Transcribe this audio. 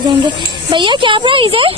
जाएंगे। भैया क्या प्राइस है?